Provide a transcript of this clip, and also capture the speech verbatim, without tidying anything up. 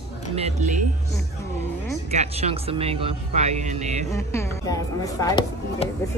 Medley. Mm-hmm. Got chunks of mango and papaya in there. Mm-hmm. Guys, I'm excited to eat it. This